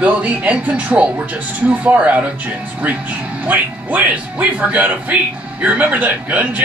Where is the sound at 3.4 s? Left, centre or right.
Right.